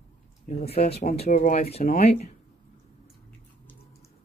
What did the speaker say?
You're the first one to arrive tonight.